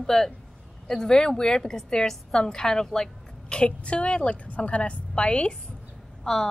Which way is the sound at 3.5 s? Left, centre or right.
Left.